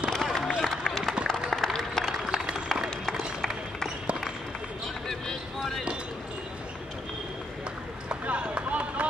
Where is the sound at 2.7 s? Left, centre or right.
Centre.